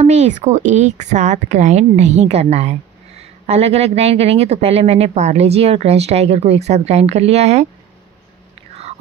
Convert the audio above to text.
हमें इसको एक साथ ग्राइंड नहीं करना है, अलग अलग ग्राइंड करेंगे। तो पहले मैंने पार्ले जी और क्रंच टाइगर को एक साथ ग्राइंड कर लिया है।